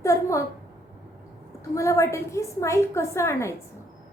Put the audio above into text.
तर मग तुम्हाला वाटेल की स्माईल कसं आणायचं?